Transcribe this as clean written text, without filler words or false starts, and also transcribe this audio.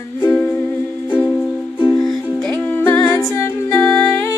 เก่งมาจากไหน